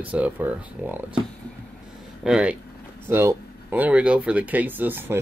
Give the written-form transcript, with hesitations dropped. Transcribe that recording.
Set up her wallet. Alright, so there we go for the cases.